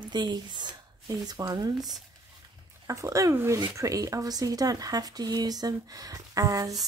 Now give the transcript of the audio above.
These ones. I thought they were really pretty. Obviously you don't have to use them as